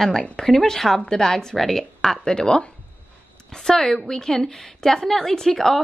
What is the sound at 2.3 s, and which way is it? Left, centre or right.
A woman's voice, centre.